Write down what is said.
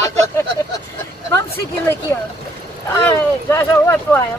Vamos seguindo aqui, ó. Ai, já já oi, pai.